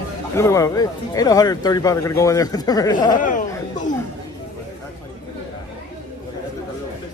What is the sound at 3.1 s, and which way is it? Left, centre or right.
Speech, left.